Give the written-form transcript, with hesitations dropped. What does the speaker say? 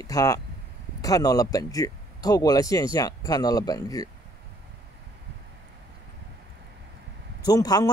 他看到了本质，透过了现象看到了本质。从旁观。